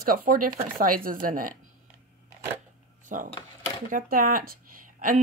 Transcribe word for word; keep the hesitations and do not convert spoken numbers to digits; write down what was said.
It's got four different sizes in it. So we got that. And